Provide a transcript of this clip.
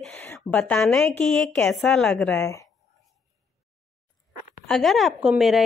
बताना है कि ये कैसा लग रहा है। अगर आपको मेरा